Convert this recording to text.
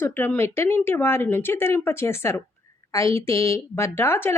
మెట్టనింటి వారి నుంచి ధరింపచేస్తారు. అయితే భద్రాచల.